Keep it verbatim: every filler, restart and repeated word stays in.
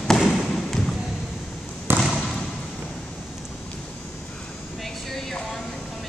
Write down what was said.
Make sure your arms are coming.